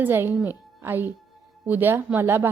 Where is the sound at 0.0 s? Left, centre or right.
Right.